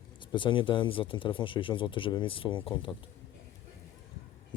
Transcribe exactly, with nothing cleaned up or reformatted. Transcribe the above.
Specjalnie dałem za ten telefon sześćdziesiąt złotych, żeby mieć z tobą kontakt.